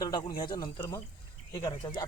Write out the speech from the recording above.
टाकून घ्यायचं, नंतर मग हे करायचं.